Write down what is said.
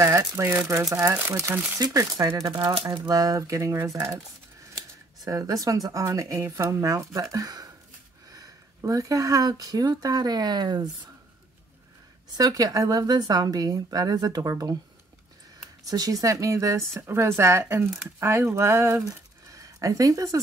Layered rosette, which I'm super excited about. I love getting rosettes. So this one's on a foam mount, but look at how cute that is. So cute. I love the zombie. That is adorable. So she sent me this rosette, and I think this is